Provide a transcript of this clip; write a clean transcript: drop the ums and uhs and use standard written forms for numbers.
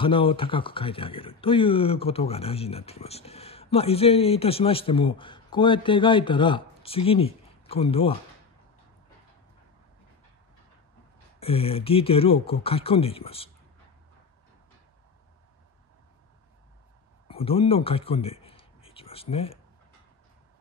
鼻を高く描いてあげるということが大事になってきます。いずれにいたしましても、こうやって描いたら次に今度は、ディテールをこう書き込んでいきます。もうどんどん書き込んでいきますね。